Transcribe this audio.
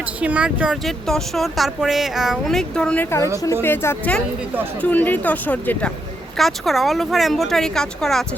সীমার জর্জেট, তসর, তারপরে অনেক ধরনের কালেকশন পেয়ে যাচ্ছেন। চুনরি তসর, যেটা কাজ করা, all over embroidery কাজ করা আছে।